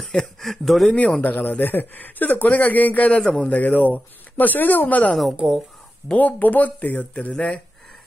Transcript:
ドレミ音だからね。ちょっとこれが限界だと思うんだけど、まあそれでもまだこう、ボボボって言ってるね。